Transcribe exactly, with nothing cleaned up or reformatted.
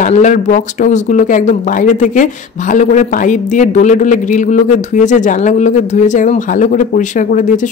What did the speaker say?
জানলার বক্স টক্সগুলোকে একদম বাইরে থেকে ভালো করে পাইপ দিয়ে ডলে ডলে গ্রিলগুলোকে ধুয়েছে, জানলাগুলোকে ধুয়েছে, একদম ভালো করে পরিষ্কার করে দিয়েছে।